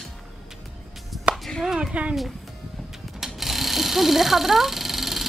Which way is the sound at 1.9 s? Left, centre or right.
Right.